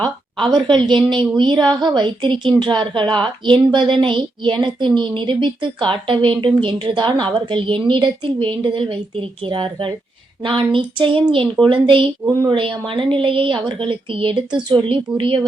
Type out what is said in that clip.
அவர்கள் என்னை உயிராக வைத்திருக்கின்றார்களா என்பதனை எனக்கு நீ நிரூபித்து காட்ட வேண்டும் என்றுதான் அவர்கள் என்னிடத்தில் வேண்டுதல் வைத்திருக்கிறார்கள். நான் நிச்சயம் என் குழந்தை உன்னுடைய மனநிலையை அவர்களுக்கு எடுத்து சொல்லி புரிய.